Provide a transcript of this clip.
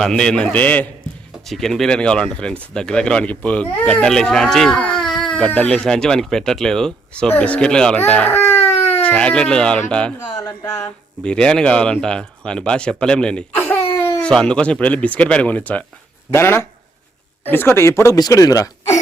అందు ఏంటంటే చికెన్ బిర్యానీ కావాలంట ఫ్రెండ్స్. దగ్గర దగ్గర వానికి ఇప్పుడు గడ్డలు వేసినాంచి వానికి పెట్టట్లేదు. సో బిస్కెట్లు కావాలంట, చాక్లెట్లు కావాలంట, బిర్యానీ కావాలంట. వాని బాగా చెప్పలేంలేండి. సో అందుకోసం ఇప్పుడు వెళ్ళి బిస్కెట్ ప్యాకెట్ కొనిచ్చా. దానా బిస్కెట్, ఇప్పుడు బిస్కెట్ తిందిరా.